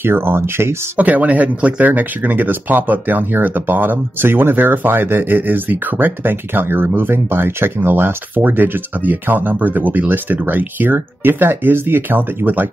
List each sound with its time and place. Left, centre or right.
0.0 s speech: right
0.9 s speech: right